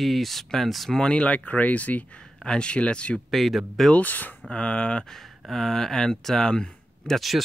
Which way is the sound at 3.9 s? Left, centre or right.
Left.